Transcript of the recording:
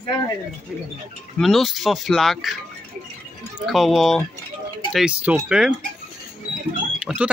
Mnóstwo flag koło tej stupy. Tutaj.